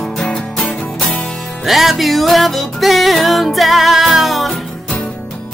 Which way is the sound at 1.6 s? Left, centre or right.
Centre.